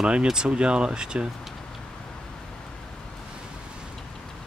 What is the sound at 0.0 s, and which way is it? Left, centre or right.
Speech, right.